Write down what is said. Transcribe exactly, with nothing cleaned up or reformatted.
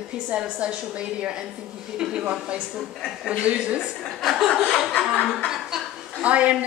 Piss out of social media and thinking people who are on Facebook were losers. Um, I am.